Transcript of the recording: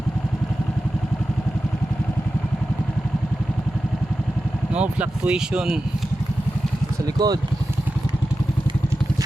No fluctuation sa likod.